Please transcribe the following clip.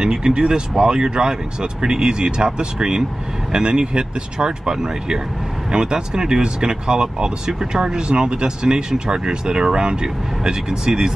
And you can do this while you're driving, so it's pretty easy. You tap the screen and then you hit this charge button right here. And what that's going to do is it's going to call up all the superchargers and all the destination chargers that are around you. As you can see, these